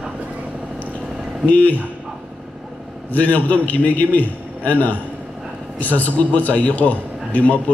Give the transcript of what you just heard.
Ni Zunheboto kimiye kemi eno isasü kutbo tsakeqo Dimapur.